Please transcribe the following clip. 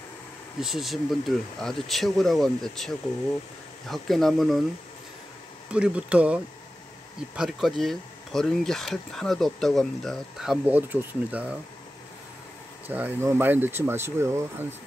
있으신 분들 아주 최고라고 합니다. 최고. 헛개나무는 뿌리부터 이파리까지 버리는 게 하나도 없다고 합니다. 다 먹어도 좋습니다. 자, 너무 많이 넣지 마시고요. 한